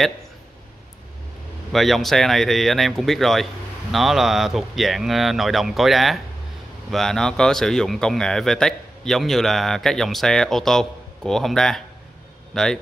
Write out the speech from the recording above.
Và dòng xe này thì anh em cũng biết rồi, nó là thuộc dạng nội đồng cối đá và nó có sử dụng công nghệ VTEC giống như là các dòng xe ô tô của Honda. Đấy.